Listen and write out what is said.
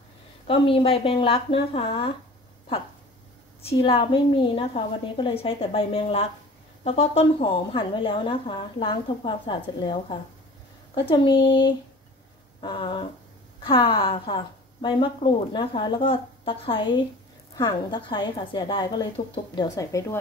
ก็มีใบแมงลักนะคะ ผักชีลาวไม่มีนะคะ วันนี้ก็เลยใช้แต่ใบแมงลัก แล้วก็ต้นหอมหั่นไว้แล้วนะคะ ล้างทำความสะอาดเสร็จแล้วค่ะ ก็จะมี ข่าค่ะ ใบมะกรูดนะคะ แล้วก็ตะไคร้หั่งตะไคร้ค่ะ เสียดายก็เลยทุบๆ เดี๋ยวใส่ไปด้วย